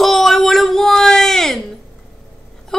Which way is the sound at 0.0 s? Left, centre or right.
Centre.